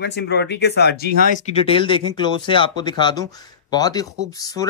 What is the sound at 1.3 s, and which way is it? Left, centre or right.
Speech, centre.